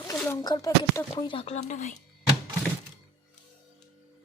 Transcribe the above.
লঙ্কার প্যাকেটটা কই রাখলাম রে ভাই?